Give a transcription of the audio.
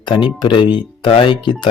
தனிப்பிறவி, தாய்க்கு.